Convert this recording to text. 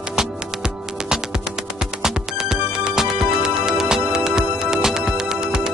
(no speech)